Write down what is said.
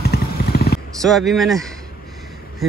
सो अभी मैंने।